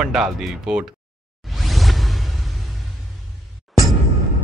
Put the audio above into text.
Pandal the report.